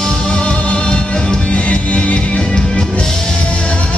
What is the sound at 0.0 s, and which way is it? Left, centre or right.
Music, left.